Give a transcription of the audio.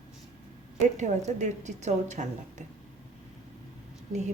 देठ ठेवायचं, देठची चव छान लागते. आणि हे.